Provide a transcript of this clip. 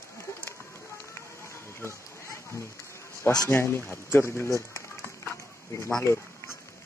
Ini posnya ini hancur ini, Lur. Di rumah, Lur.